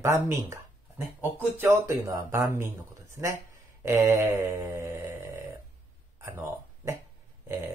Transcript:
万民が、ね、屋長というのは万民のことですね。ね、